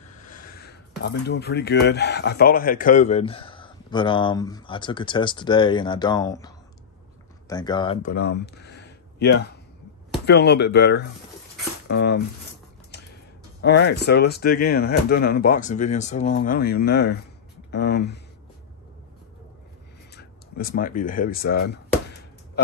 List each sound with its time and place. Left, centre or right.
0.3 s speech: left
13.6 s speech: left
20.2 s a sound: left